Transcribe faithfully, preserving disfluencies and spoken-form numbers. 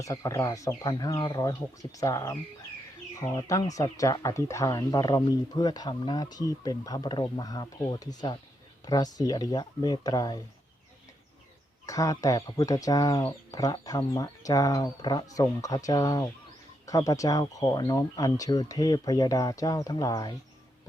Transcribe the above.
ศักราช สองพันห้าร้อยหกสิบสาม ขอตั้งสัจจะอธิษฐานบารมีเพื่อทำหน้าที่เป็นพระบรมมหาโพธิสัตว์ พระศรีอริยเมตไตร ข้าแต่พระพุทธเจ้า พระธรรมเจ้า พระสงฆ์เจ้า ข้าพเจ้าขอน้อมอัญเชิญเทพยดาเจ้าทั้งหลาย